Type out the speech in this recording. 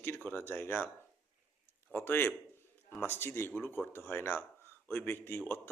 জিকির করার জায়গা, অতএব মসজিদে এগুলো করতে হয় না। ওই ব্যক্তি।